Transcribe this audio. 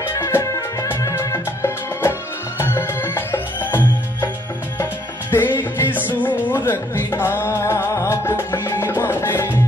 देख सूरत आपकी माने।